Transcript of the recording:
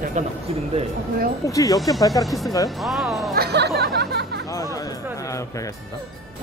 약간 악질인데. 아, 그래요? 혹시 역캠 발가락 키스인가요? 오케이, 알겠습니다.